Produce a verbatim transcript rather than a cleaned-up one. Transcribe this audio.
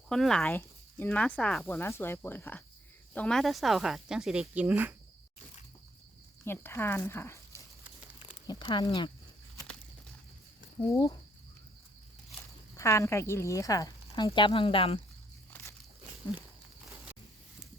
คนหลายยินมาสาปวดมาสวยปวดค่ะ ต้องมาแต่เช้าค่ะ จังสิได้กิน เห็ดทานค่ะ เห็ดทานหยัก หู ทานค่ะกิหลีค่ะทางจับทางดำ